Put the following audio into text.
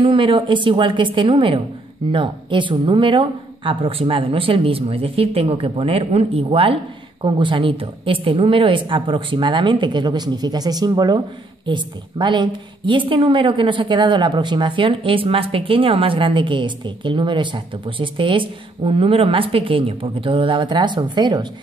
Número es igual que este número? No, es un número aproximado, no es el mismo, es decir, tengo que poner un igual con gusanito. Este número es aproximadamente, que es lo que significa ese símbolo, este, ¿vale? Y este número que nos ha quedado, la aproximación, ¿es más pequeña o más grande que este, que el número exacto? Pues este es un número más pequeño, porque todo lo de atrás son ceros.